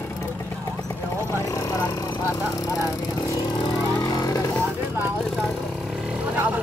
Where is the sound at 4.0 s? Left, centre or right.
Left.